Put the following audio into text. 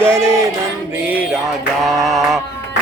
நன்றி ராஜா.